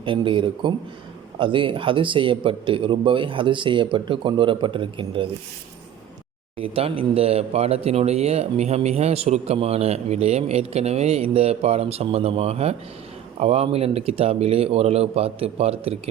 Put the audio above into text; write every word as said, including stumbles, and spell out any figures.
என்று இருக்கும். அது ஹது செய்யப்பட்டு, ருப்பவை ஹது செய்யப்பட்டு கொண்டு வரப்பட்டிருக்கின்றது. இதுதான் இந்த பாடத்தினுடைய மிக மிக சுருக்கமான விடயம். ஏற்கனவே இந்த பாடம் சம்பந்தமாக அவாமில் என்ற கிதாபிலே ஓரளவு பார்த்து பார்த்திருக்கின்றோம்.